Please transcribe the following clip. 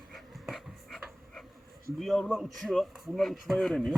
Şimdi bu yavrular uçuyor. Bunlar uçmayı öğreniyor.